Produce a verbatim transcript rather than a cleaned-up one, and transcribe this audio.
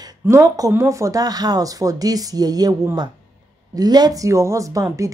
No comot for that house for this yeye woman. Let your husband be.